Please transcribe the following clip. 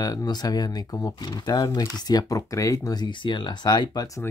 No sabía ni cómo pintar, no existía Procreate, no existían las iPads, no